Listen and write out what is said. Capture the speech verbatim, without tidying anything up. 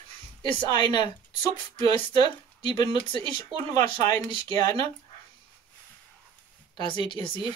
Ist eine Zupfbürste, die benutze ich unwahrscheinlich gerne. Da seht ihr sie.